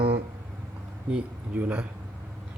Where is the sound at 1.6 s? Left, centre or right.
Right.